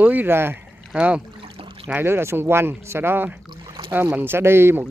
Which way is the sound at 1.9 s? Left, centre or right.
Right.